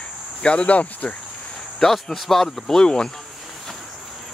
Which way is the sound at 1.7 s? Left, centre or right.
Centre.